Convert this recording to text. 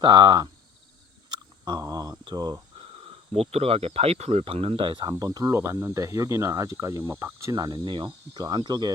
다 못 들어가게 파이프를 박는다 해서 한번 둘러봤는데 여기는 아직까지 뭐 박진 않았네요. 저 안쪽에.